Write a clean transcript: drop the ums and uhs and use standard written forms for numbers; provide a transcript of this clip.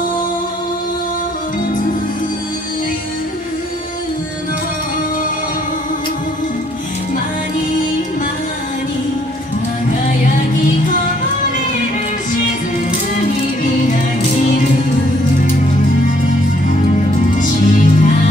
梅雨の間に間に輝きこぼれる雫にみなぎる。